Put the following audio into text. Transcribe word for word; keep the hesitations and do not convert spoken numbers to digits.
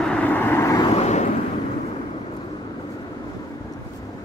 (no speech)